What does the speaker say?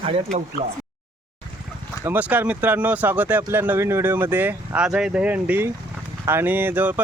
साडेआठला उठला. नमस्कार मित्रांनो, स्वागत आहे आपल्या नवीन व्हिडिओमध्ये. आज आहे दहीहंडी आणि जवळपास.